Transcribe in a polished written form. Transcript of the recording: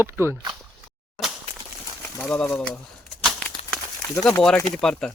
उपटून. बाबा बाबा बाबा, इथं का बोरा किती पडतात.